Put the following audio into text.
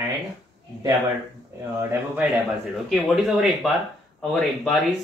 And daba by daba z. Okay, what is our f bar? Our f bar is